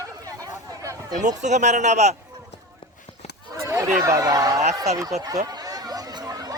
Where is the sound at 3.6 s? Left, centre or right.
Right.